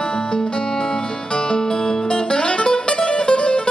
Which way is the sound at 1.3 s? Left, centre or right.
Centre.